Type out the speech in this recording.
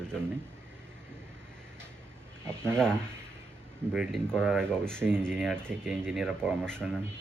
জন্যে। আপনারা বিল্ডিং করার আগে অবশ্যই ইঞ্জিনিয়ার থেকে ইঞ্জিনিয়ারের পরামর্শ নেন।